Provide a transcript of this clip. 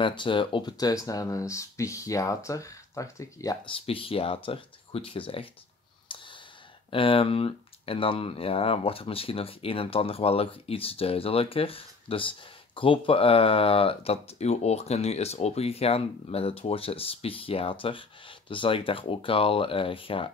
Met Open Thuis naar een psychiater, dacht ik. Ja, psychiater, goed gezegd. En dan ja, wordt er misschien nog een en het ander wel nog iets duidelijker. Dus ik hoop dat uw oorken nu is opengegaan met het woordje psychiater. Dus dat ik daar ook al ga.